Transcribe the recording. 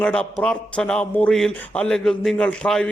പ്രാർത്ഥനാ മുറിയിൽ അല്ലെങ്കിൽ നിങ്ങൾ ഡ്രൈവിംഗ്.